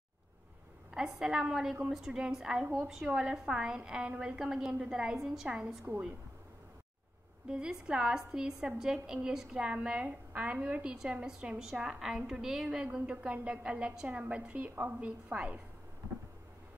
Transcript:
Assalamu alaikum students, I hope you all are fine and welcome again to the Rise and Shine School. This is class 3 subject English Grammar. I am your teacher Ms. Rimsha and today we are going to conduct a lecture number 3 of week 5.